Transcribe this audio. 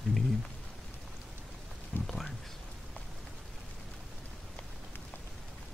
We need some planks.